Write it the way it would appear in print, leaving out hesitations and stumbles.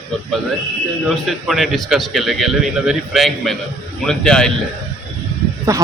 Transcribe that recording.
करपा जाय. ते वेवस्थीतपणे डिस्कस केले गेले in a very frank manner म्हणून ते आयिल्ले.